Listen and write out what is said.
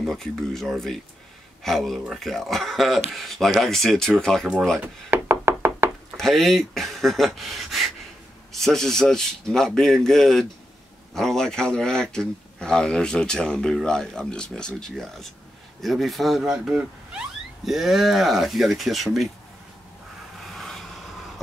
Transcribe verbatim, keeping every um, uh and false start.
Monkey Boo's R V. How will it work out? Like, I can see at two o'clock in the morning, like, paint, such and such not being good. I don't like how they're acting. Oh, there's no telling, Boo, right? I'm just messing with you guys. It'll be fun, right, Boo? Yeah. You got a kiss from me?